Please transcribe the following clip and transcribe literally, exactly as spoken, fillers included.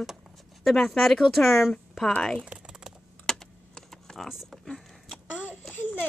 The mathematical term pi. Awesome. Uh, hello.